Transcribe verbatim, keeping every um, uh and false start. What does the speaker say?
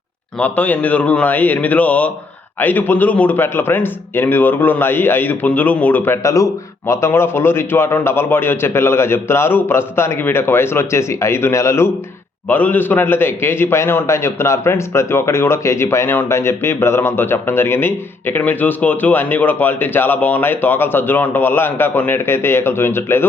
మొత్తం ఎనిమిది ఒరుగులు ఉన్నాయి. ఎనిమిదిలో ఐదు పుంజులు, మూడు పెట్టలు ఫ్రెండ్స్. ఎనిమిది ఒరుగులు ఉన్నాయి, ఐదు పుంజులు, మూడు పెట్టలు. మొత్తం కూడా full rich water, double body వచ్చే పిల్లలుగా చెప్తున్నారు. ప్రస్తుతానికి వీటి యొక్క వయసులు వచ్చేసి ఐదు నెలలు. బరువులు చూసుకున్నట్లయితే కేజీ పైనే ఉంటాయని చెప్తున్నారు ఫ్రెండ్స్. ప్రతి ఒక్కటి కూడా కేజీ పైనే ఉంటాయని చెప్పి బ్రదర్ మనతో చెప్పడం జరిగింది. ఇక్కడ మీరు చూసుకోవచ్చు, అన్నీ కూడా క్వాలిటీ చాలా బాగున్నాయి. తోకలు సజ్జులో ఉండటం వల్ల ఇంకా కొన్నిటికైతే ఏకలు చూపించట్లేదు.